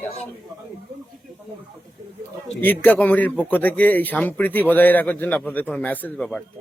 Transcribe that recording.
ঈদগাহ কমিটির পক্ষ থেকে এই সম্প্রীতি বজায় রাখার জন্য আপনাদের কোনো মেসেজ বা বার্তা?